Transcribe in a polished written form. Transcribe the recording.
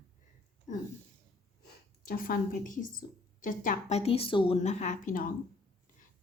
จะฟันไปที่จะจับไปที่0นะคะ พี่น้อง